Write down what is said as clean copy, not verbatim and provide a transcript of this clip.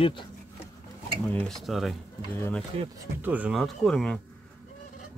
Вид моей старой деревянной клеточки тоже на откорме.